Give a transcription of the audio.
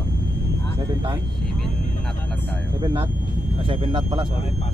7 ton? 7 knot lang tayo. 7 knot? Ah, 7 knot pala, sorry.